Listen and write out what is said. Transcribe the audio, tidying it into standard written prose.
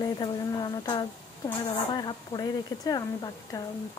তারপর জন্য রান্নাটা তোমাদের দাদাভাই হাফ করেই রেখেছে, আমি বাকিটা।